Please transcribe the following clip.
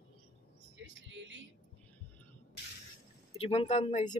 Здесь лилии. Ремонтантная зима.